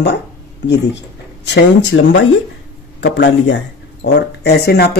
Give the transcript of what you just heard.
ये देखिए 6 इंच लंबा ये कपड़ा लिया है और ऐसे नापे।